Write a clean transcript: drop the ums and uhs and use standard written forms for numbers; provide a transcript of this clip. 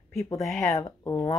People that have long